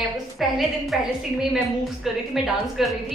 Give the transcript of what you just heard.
उस पहले दिन पहले सीन में ही मैं मूव्स कर रही थी, मैं डांस कर रही थी।